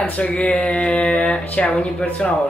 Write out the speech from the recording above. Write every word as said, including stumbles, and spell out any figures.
Penso che cioè, ogni persona.